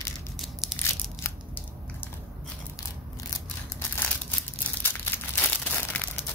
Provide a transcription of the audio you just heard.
(no speech)